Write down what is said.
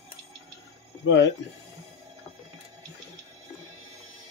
But